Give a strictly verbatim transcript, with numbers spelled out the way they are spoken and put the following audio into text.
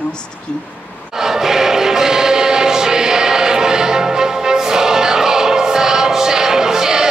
Jednostki. Kiedy my żyjemy, co nam obca przewrót.